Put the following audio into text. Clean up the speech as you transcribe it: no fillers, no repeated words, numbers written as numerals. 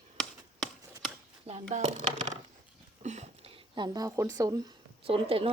หลานบ่าว หลานบ่าวคนซน ซนแต่น้อย